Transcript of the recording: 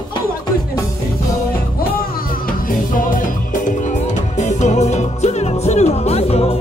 Oh my goodness. Oh. To the left, to the right.